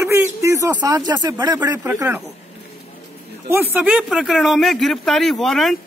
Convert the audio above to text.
भी 307 जैसे बड़े बड़े प्रकरण हो, उन सभी प्रकरणों में गिरफ्तारी वारंट।